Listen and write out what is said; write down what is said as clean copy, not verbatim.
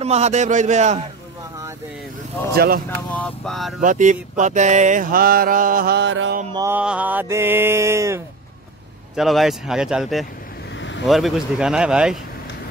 महादेव रोहित भैया। महादेव। चलो पार्वती पते हर हर महादेव। चलो गाइस आगे चलते, और भी कुछ दिखाना है भाई।